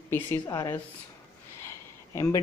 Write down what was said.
Species are as.